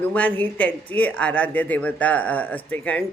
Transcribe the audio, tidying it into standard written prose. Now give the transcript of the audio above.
हनुमान ही त्यांची आराध्य देवता असते, कारण.